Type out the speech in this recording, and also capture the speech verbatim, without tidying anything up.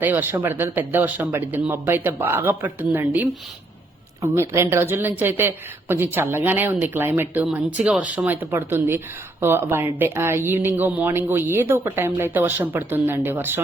వర్షం పడుతుంది, పెద్ద వర్షం పడుతుంది. మబ్బు అయితే బాగా పడుతుందండి. రెండు రోజుల నుంచి అయితే కొంచెం చల్లగానే ఉంది క్లైమేట్. మంచిగా వర్షం అయితే పడుతుంది. ఈవినింగ్, మార్నింగ్ ఏదో ఒక టైంలో అయితే వర్షం పడుతుందండి. వర్షం.